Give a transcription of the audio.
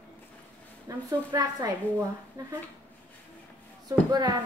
น้ำซุปรากสายบัวนะคะ ซุปโบราณ